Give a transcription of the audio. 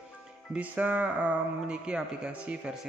bisa memiliki aplikasi versi.